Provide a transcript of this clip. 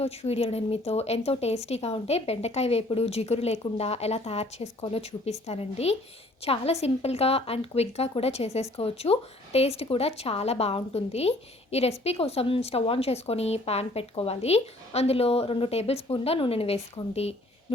రోజు వీడియోలో నేను మీతో ఎంతో టేస్టీగా ఉండే బెండకాయ వేపుడు జిగురు లేకుండా ఎలా తయారు చేసుకోవాలో చూపిస్తానండి. చాలా సింపుల్గా అండ్ క్విక్గా కూడా చేసేసుకోవచ్చు. టేస్ట్ కూడా చాలా బాగుంటుంది. ఈ రెసిపీ కోసం స్టవ్ ఆన్ చేసుకొని ప్యాన్ పెట్టుకోవాలి. అందులో 2 టేబుల్ స్పూన్ల నూనెను వేసుకోండి.